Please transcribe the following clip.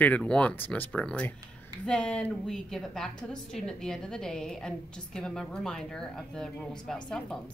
Once, Miss Brimley. Then we give it back to the student at the end of the day and just give them a reminder of the rules about cell phones.